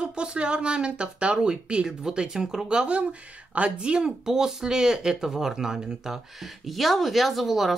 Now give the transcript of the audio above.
После орнамента, второй перед вот этим круговым, один после этого орнамента. Я вывязывала.